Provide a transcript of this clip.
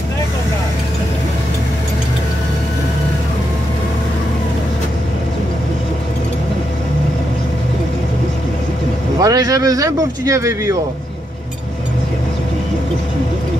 Uważaj, żeby zębów ci nie wybiło.